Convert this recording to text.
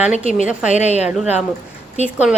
జానకి మీద ఫైర్ అయ్యాడు రాము. తీసుకొని.